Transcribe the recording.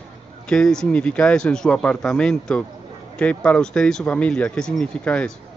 ¿Qué significa eso en su apartamento? ¿Qué para usted y su familia? ¿Qué significa eso?